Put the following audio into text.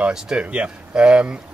guys do. Yeah.